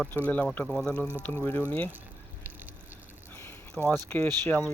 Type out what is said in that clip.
চলে এলাম একটা তোমাদের নতুন ভিডিও নিয়ে। তো আজকে এসে আমি।